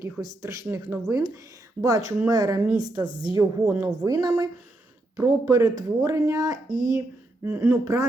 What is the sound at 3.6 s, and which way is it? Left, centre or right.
Speech, centre.